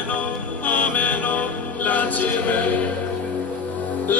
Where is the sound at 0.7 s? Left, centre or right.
Left.